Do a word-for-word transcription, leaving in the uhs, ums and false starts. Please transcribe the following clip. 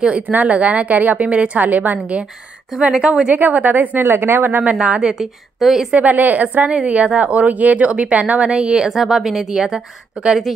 इतना लगा है ना, कह रही आप ही मेरे छाले बन गए हैं। तो मैंने कहा मुझे क्या पता था इसने लगना है, वरना मैं ना देती। तो इससे पहले असरा ने दिया था और ये जो अभी पहना हुआ ना ये असरा भाभी ने दिया था। तो कह रही थी।